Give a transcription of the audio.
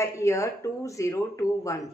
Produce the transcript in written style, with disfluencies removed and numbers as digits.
Year 2021.